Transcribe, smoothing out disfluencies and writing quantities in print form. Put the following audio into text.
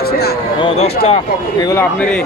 ও 10টা, এগুলো আপনারই।